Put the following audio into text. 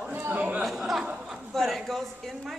No. But it goes in my